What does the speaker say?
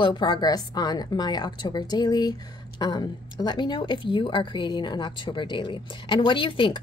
Slow progress on my October daily. Let me know if you are creating an October daily. And what do you think?